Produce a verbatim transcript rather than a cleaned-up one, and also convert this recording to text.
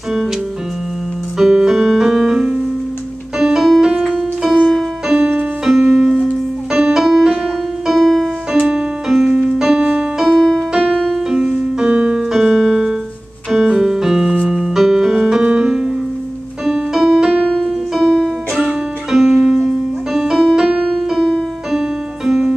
(no speech)